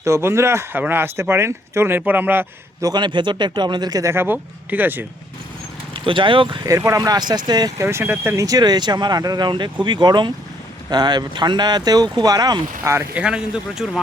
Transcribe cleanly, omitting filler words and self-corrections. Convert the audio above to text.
তো বন্ধুরা আপনারা আসতে পারেন। চলুন এরপর আমরা দোকানের ভেতরটা একটু আপনাদেরকে দেখাবো, ঠিক আছে। তো যাই হোক, এরপর আমরা আস্তে আস্তে ক্যাফে সেন্টারটা নিচে রয়েছে আমার আন্ডারগ্রাউন্ডে। খুবই গরম, ঠান্ডাতেও খুব আরাম। আর এখানে কিন্তু প্রচুর।